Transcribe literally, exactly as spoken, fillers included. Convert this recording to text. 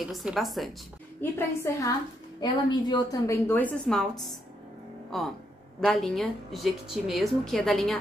Gostei bastante. E pra encerrar, ela me enviou também dois esmaltes, ó, da linha Jequiti mesmo, que é da linha.